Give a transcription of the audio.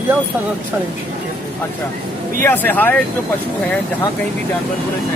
और संरक्षण। अच्छा, तो ये असहाय जो पशु हैं, जहाँ कहीं भी जानवर पूरे।